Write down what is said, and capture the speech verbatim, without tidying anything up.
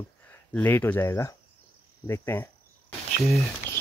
Late हो जाएगा, देखते हैं।